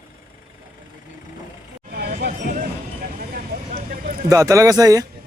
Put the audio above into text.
दाताला कसं आहे?